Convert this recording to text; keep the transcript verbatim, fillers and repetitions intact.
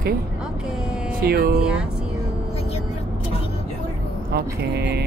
Oke. Oke. See you. Nanti ya, see you. Oke.